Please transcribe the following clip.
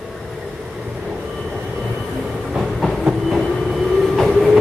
(no speech)